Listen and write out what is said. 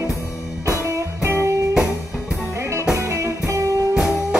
(no speech)